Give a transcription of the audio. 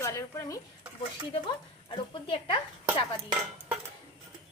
জলের উপর আমি বসিয়ে দেবো আর ওপর দিয়ে একটা চাপা দিয়ে দেবো।